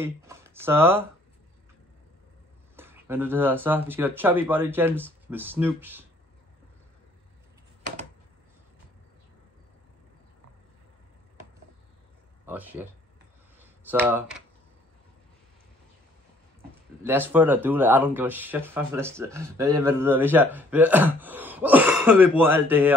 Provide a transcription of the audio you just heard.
Så hvad nu det hedder, så vi skal lave Chubby Body Challenge med snus. Oh shit. Så lad os further ado, I don't give a shit, fuck, lad hvad det hedder, hvis jeg vil bruge alt det her.